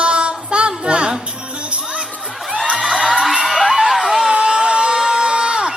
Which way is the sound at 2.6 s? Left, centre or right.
Centre.